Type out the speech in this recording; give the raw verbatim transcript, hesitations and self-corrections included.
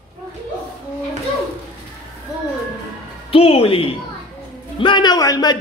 طولي. ما نوع المد؟